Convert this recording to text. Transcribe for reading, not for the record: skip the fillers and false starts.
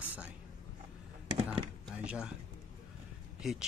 Sai, tá? Aí já retira.